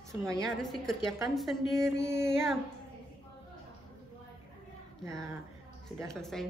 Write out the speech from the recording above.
Semuanya harus dikerjakan sendiri ya. Nah, sudah selesai.